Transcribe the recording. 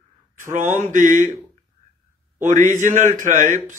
from the original tribes.